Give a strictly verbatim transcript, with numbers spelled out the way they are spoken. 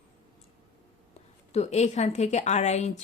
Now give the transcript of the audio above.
তো এইখান থেকে আড়াই ইঞ্চি।